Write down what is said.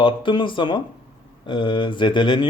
Attığımız zaman zedeleniyor.